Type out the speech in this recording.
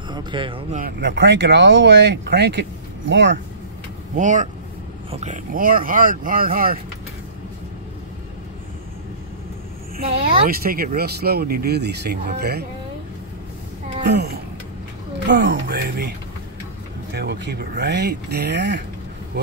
Okay, hold on. Now crank it all the way. Crank it. More. More. Okay, more. Hard, hard, hard. There. Always take it real slow when you do these things, okay? Okay. Boom. Boom, baby. Okay, we'll keep it right there.